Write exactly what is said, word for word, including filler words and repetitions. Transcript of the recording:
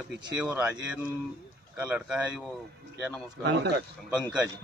पीछे वो राजेन का लड़का है, वो क्या नाम उसका? पंकज। पंकज।